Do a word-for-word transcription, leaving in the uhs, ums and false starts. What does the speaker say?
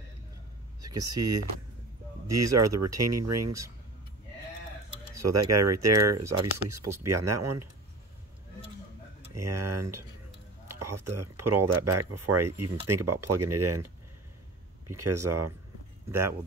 So you can see these are the retaining rings. So that guy right there is obviously supposed to be on that one. And I'll have to put all that back before I even think about plugging it in, because uh, that will